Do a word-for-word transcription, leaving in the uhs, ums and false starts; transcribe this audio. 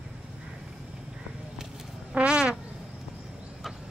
(no speech)